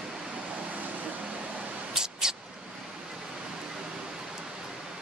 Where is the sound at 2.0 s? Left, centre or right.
Centre.